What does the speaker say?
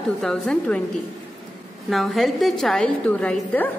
2020. Now help the child to write the